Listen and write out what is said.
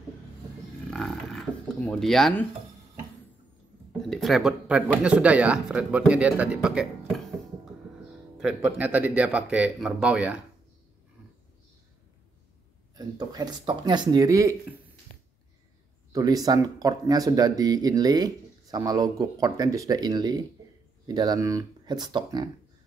Nah, kemudian tadi fretboardnya sudah ya. Fretboardnya dia tadi pakai, fretboardnya tadi dia pakai merbau ya. Untuk headstocknya sendiri, tulisan chordnya sudah di inlay sama logo chordnya dia sudah inlay di dalam headstocknya.